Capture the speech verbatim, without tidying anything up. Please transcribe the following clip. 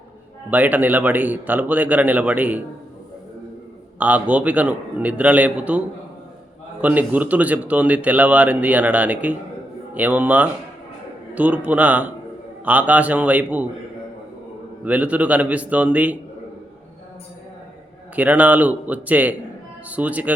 బయట నిలబడి, తలుపు దగ్గర నిలబడి ఆ గోపికను నిద్రలేపుతూ కొన్ని గుర్తులు చెప్తోంది తెల్లవారింది అనడానికి. ఏమమ్మా, తూర్పున ఆకాశం వైపు వెలుతురు కనిపిస్తోంది, కిరణాలు వచ్చే సూచిక.